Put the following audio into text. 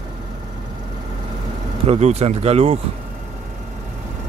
Producent Galuch.